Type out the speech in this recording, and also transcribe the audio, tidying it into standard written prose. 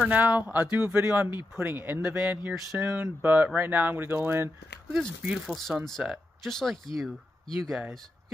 For now, I'll do a video on me putting in the van here soon, but right now I'm going to go in. Look at this beautiful sunset, just like you guys.